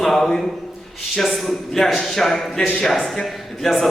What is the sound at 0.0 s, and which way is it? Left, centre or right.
A man's voice, centre.